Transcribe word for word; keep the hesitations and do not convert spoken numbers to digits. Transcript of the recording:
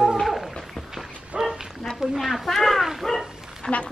Nak punya apa? Nak.